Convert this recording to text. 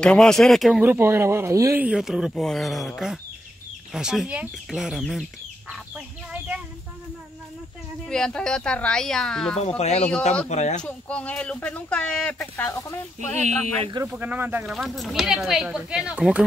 Lo que vamos a hacer es que un grupo va a grabar allí y otro grupo va a grabar acá. Así, ¿También? Claramente. Ah, pues ahí déjenlo entonces, no estén haciendo. Hubieran traído atarraya. Y los vamos para allá, los juntamos para allá. Con el Lupe nunca he pescado. ¿Cómo es? Y el grupo que no me anda grabando. No. Mire, pues, ¿por qué no? ¿Cómo que?